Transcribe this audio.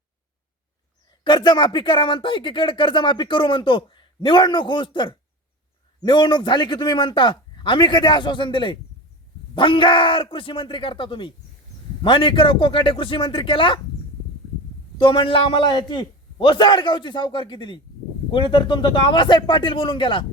कर्जमाफी करा म्हणता, एकीकडे कर्जमाफी करू म्हणतो. निवडणूक होऊस तर, निवडणूक झाली की तुम्ही म्हणता आम्ही कधी आश्वासन दिलंय. भंगार कृषी मंत्री करता तुम्ही. माणिकराव कोकाटे कृषी मंत्री केला, तो म्हणला आम्हाला ह्याची ओसाड गावची सावकारकी दिली. कोणीतरी तुमचा तो आबासाहेब पाटील बोलून गेला.